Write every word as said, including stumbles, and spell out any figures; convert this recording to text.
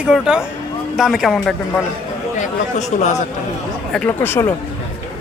এই গরুটা দামে কেমন রাখবেন বলেন? এক লক্ষ ষোলো হাজার টাকা। এক লক্ষ ষোলো।